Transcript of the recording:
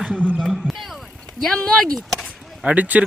M Mohit. அடிச்சிரு.